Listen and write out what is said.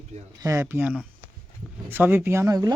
হ্যাঁ পিয়ানো, সবই পিয়ানো এগুলো।